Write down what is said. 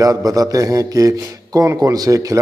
बताते हैं कि कौन कौन से खिलाड़ी।